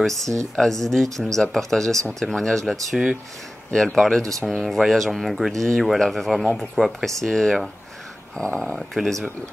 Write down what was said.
Aussi Azili qui nous a partagé son témoignage là-dessus et elle parlait de son voyage en Mongolie où elle avait vraiment beaucoup apprécié que les